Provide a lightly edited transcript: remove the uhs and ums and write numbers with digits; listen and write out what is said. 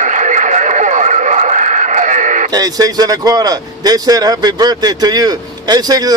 Hey, 6 1/4. They said happy birthday to you. Hey, 6.